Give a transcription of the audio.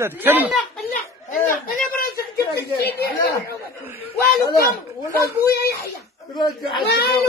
لا لا لا، أنا براسك جبت السيدي والو، كم ابويا يحيى والو.